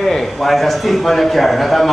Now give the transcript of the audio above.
Why, is a stiff man yuh carry, not a